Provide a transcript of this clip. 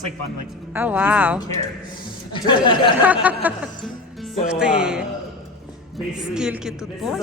Like fun, like Oh, wow. care. Ух ти! Скільки тут.